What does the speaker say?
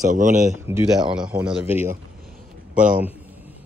So we're gonna do that on a whole nother video. But.